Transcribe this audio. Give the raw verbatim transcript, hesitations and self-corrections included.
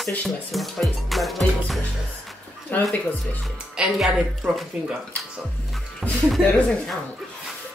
Fishless. My plate, my plate was fishless. I don't think it was fishy. And you had a broken finger, so. That doesn't count.